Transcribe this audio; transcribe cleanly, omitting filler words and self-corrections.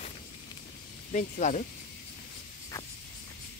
ベンチ座る？